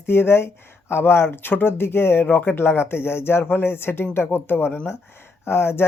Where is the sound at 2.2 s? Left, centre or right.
Left.